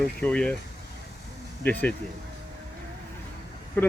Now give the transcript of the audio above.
교회 메시지.